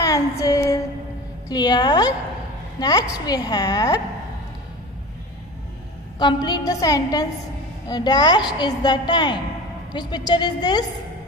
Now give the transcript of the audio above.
Pencil. Clear? Next we have complete the sentence. Dash is the time. Which picture is this?